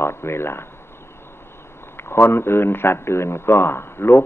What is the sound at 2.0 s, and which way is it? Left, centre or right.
A man's voice, left.